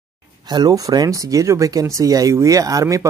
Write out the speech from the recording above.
Hello friends, ये जो vacancy आई हुई है आर्मी।